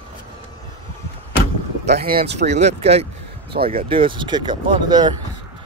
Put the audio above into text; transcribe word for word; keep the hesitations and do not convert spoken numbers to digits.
The hands-free lift gate. So all you gotta do is just kick up onto there.